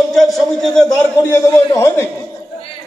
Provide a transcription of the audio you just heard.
পঞ্চায়েত সমিতিতে দাঁড় করিয়ে দেবো, এটা হয় নাকি?